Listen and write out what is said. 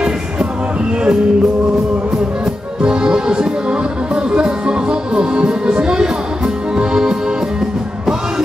Estaba viendo. Lo que sigue lo van a cantar ustedes con nosotros, pero que se oiga.